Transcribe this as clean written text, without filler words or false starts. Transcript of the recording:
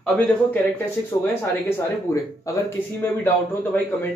अभी देखो कैरेक्टरिस्टिक्स हो गए सारे के सारे पूरे। अगर किसी में भी डाउट हो तो भाई कमेंट।